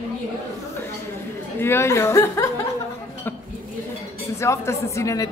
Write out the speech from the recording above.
Ja, ja. Wissen Sie oft, dass Sie nicht.